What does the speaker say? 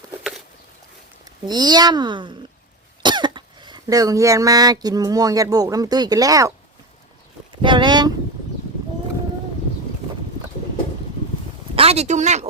เยี่ยม เลิกโรงเรียนมากินมะม่วงยัดโบกนำแม่ตุ้ยกันแล้ว แล้วแลง จะจุ่มน้ำ